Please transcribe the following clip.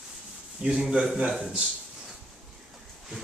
Using both methods.